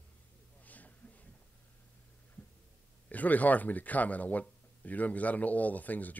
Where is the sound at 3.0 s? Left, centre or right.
Left.